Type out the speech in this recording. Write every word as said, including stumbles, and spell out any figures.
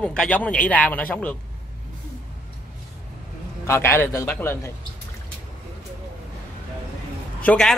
Một cá giống nó nhảy ra mà nó sống được. Coi cả từ từ bắt lên thì số cá.